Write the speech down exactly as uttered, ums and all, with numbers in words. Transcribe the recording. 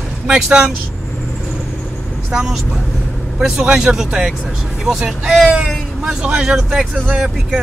Como é que estamos? Estamos... Parece o Ranger do Texas. E vocês, ei, mas o Ranger do Texas é a pica.